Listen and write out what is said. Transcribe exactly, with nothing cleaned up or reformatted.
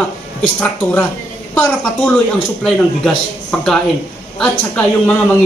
Istruktura para patuloy ang supply ng bigas, pagkain, at saka yung mga mangi-